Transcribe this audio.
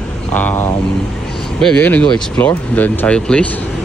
But yeah, we're gonna go explore the entire place.